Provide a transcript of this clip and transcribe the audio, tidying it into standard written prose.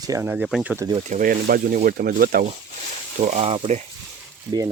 છે અને આજે 75 દિવસ થયા. હવે એની બાજુની ઓળ તમે બતાવો તો આ આપણે બે.